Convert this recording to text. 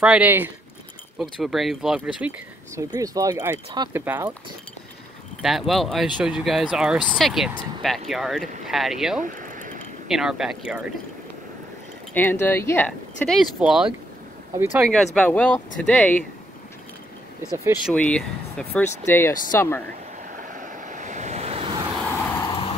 Friday. Welcome to a brand new vlog for this week. So in the previous vlog, I talked about that, well, I showed you guys our second backyard patio in our backyard. And yeah, today's vlog, I'll be talking to you guys about, well, today is officially the first day of summer.